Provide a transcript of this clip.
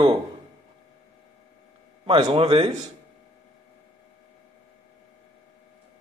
Mais uma vez.